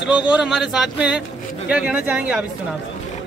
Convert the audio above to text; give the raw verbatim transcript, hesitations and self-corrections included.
लोग और हमारे साथ में हैं, क्या कहना चाहेंगे आप इस चुनाव से?